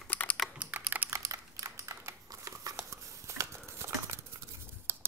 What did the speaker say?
(no speech)